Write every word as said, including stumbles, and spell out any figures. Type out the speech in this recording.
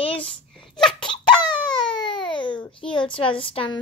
Is Lakitu! He also has a stand.